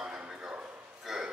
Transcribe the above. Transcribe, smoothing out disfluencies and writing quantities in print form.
Him to go. Good.